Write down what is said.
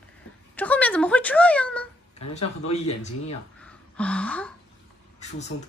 这后面怎么会这样呢？感觉像很多眼睛一样。啊！是不是从？